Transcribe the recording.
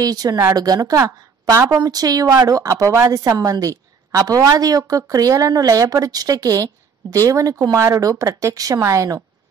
చేయుచున్నాడు గనుక పాపము చేయువాడు అపవాది సంబంధి. అపవాది యొక్క క్రియలను లయపరచుటకే దేవుని కుమారుడు ప్రత్యక్షమాయెను.